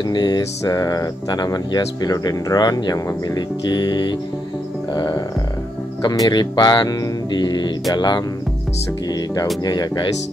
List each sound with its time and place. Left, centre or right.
0.1 s speech: left
0.4 s speech: left